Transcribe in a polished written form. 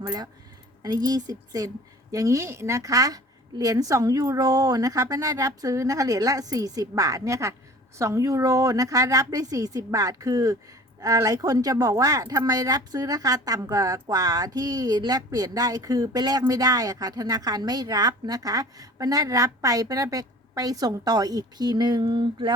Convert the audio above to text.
มาแล้ว อันนี้ 20 เซนอย่างนี้นะคะ เหรียญ2ยูโรนะคะป้านารับซื้อนะคะ เหรียญละ 40 บาทเนี่ยค่ะ2ยูโรนะคะ รับได้ 40 บาทคือหลายคนจะบอกว่าทำไมรับซื้อราคาต่ำกว่าที่แลกเปลี่ยนได้คือไปแลกไม่ได้อะค่ะ ธนาคารไม่รับนะคะป้านารับไปป้านาไปส่งต่ออีกทีนึงแล้ว